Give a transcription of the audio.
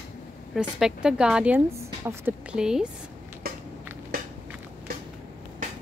Respect the guardians of the place.